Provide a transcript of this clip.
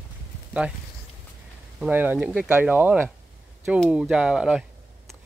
Đây, hôm nay là những cái cây đó nè. Chu cha bạn ơi.